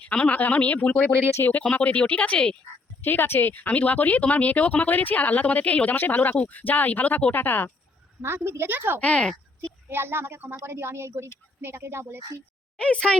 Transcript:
আমার মেয়ে ভুল করে বলে দিয়েছে, ওকে ক্ষমা করে দিও, ঠিক আছে? ঠিক আছে, আমি দোয়া করি তোমার মেয়েকেও ক্ষমা করে দিচ্ছি, আর আল্লাহ তোমাদেরকে এই রোজা মাসে ভালো রাখুক। যাই, ভালো থাকো, টাটা। মা, তুমি দিয়ে দিয়েছো? হ্যাঁ। এ আল্লাহ, আমাকে ক্ষমা করে দিও, আমি এই গরিব মেয়েটাকে যা বলেছি। এই সাই।